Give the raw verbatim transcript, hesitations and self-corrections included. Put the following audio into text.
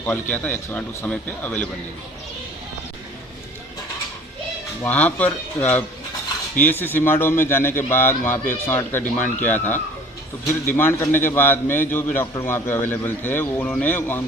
Call KIA था, एक सौ आठ उस समय पे अवेलेबल नहीं हुआ। वहाँ पर P S C Simado में जाने के बाद वहाँ पे एक सौ आठ का डिमांड किया था, तो फिर डिमांड करने के बाद में जो भी डॉक्टर वहाँ पे अवेलेबल थे, वो उन्होंने।